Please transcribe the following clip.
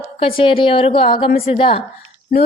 ಕಚೇರಿಯವರೆಗೂ ಆಗಮಿಸಿದ.